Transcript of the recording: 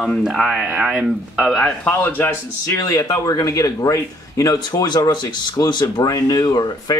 I apologize sincerely. I thought we were going to get a great, you know, Toys R Us exclusive, brand new or